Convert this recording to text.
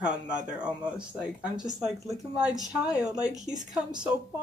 Proud mother almost. Like, I'm just like, look at my child, like he's come so far.